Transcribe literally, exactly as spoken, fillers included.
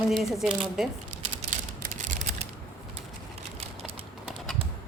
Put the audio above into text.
জিনিস আছে এর মধ্যে।